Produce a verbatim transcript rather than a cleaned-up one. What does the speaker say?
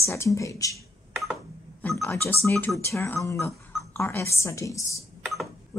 Setting page, and I just need to turn on the R F settings.